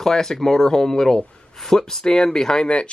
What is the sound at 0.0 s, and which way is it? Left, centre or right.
Speech, centre.